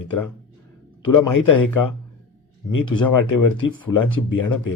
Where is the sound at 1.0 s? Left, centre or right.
Left.